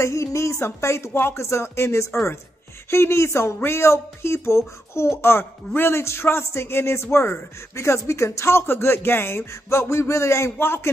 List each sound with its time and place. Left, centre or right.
0.0 s speech: left